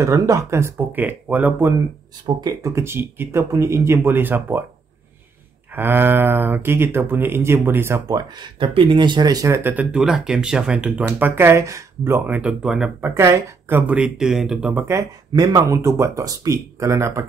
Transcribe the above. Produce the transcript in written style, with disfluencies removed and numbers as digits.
Rendahkan sprocket, walaupun sprocket tu kecil, kita punya enjin boleh support. Ha, okey, kita punya enjin boleh support. Tapi dengan syarat-syarat tertentu lah, camshaft yang tuan-tuan pakai, blok yang tuan-tuan pakai, carburetor yang tuan-tuan pakai, memang untuk buat top speed. Kalau nak pakai